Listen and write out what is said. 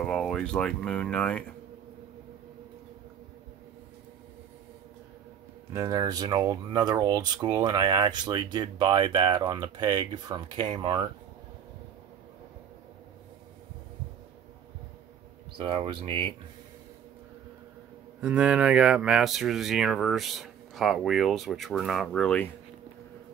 I've always liked Moon Knight. And then there's another old school, and I actually did buy that on the peg from Kmart. So that was neat. And then I got Masters of the Universe Hot Wheels, which were not really